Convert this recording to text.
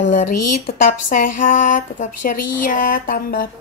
Ellery tetap sehat, tetap ceria, tambah.